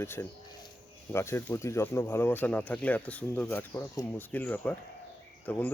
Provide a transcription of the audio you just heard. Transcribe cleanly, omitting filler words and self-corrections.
করেছেন। গাছের প্রতি যত্ন ভালোবাসা না থাকলে এত সুন্দর গাছ করা খুব মুশকিল ব্যাপার। তো বন্ধু।